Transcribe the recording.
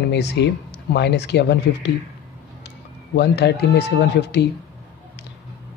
में से माइनस किया 150, 130 में से 150।